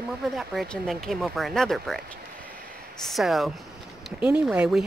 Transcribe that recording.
Over that bridge and then came over another bridge. So anyway, we